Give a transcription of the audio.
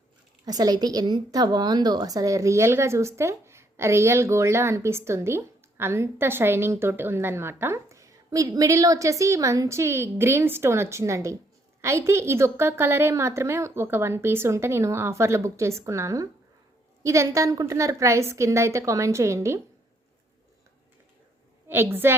అసలు అయితే ఎంత బాగుందో, అసలు రియల్గా చూస్తే రియల్ గోల్డ్ అనిపిస్తుంది, అంత షైనింగ్ తోటి ఉందన్నమాట. మిడిల్లో వచ్చేసి మంచి గ్రీన్ స్టోన్ వచ్చిందండి. అయితే ఇది ఒక్క కలరే మాత్రమే ఒక వన్ పీస్ ఉంటే నేను ఆఫర్లో బుక్ చేసుకున్నాను. ఇది ఎంత అనుకుంటున్నారు ప్రైస్? కింద అయితే కామెంట్ చేయండి. ఎగ్జాక్ట్.